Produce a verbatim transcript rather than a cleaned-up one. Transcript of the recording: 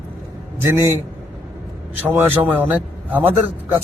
যিনি সময়ে সময় অনেক আমাদের কাছে।